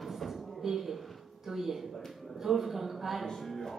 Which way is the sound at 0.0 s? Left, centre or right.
Centre.